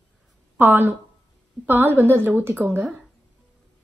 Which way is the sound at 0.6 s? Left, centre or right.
Right.